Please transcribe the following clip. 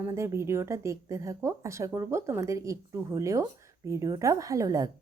আমাদের ভিডিওটা দেখতে থাকো, আশা করব তোমাদের একটু হলেও ভিডিওটা ভালো লাগবে।